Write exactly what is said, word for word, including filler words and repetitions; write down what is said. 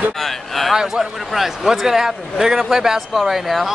All right, all right. All right, what, what's gonna happen? They're gonna play basketball right now.